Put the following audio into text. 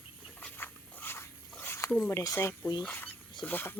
ซุมบ่ได้ใส่ปุ๋ยสิบ่ค่อย